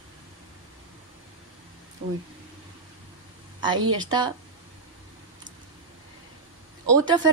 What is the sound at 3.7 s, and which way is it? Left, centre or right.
Speech, right.